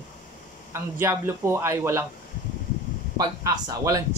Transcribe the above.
Ang diablo po ay walang pag-asa, walang